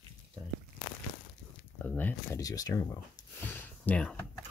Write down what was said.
So, other than that, that is your steering wheel. Now,